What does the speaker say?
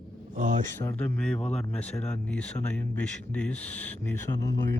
Ağaçlarda meyveler, mesela Nisan ayın 5'indeyiz. Nisan'ın oyun.